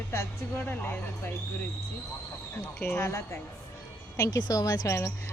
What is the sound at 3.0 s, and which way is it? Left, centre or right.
Speech, left.